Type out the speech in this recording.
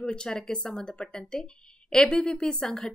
ವಿಚಾರಕ್ಕೆ ಸಂಬಂಧಪಟ್ಟಂತೆ ಎಬಿವಿಪಿ ಸಂಘಟನೆ.